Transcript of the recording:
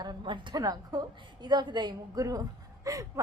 అనమాట నాకు. ఇదొక దయ్యం ముగ్గురు.